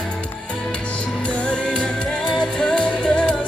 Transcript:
다시 너를 만나던.